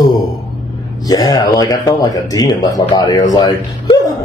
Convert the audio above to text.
Oh, yeah, like I felt like a demon left my body. I was like,